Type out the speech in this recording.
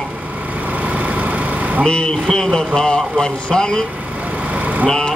Ni fedha za wahisani na.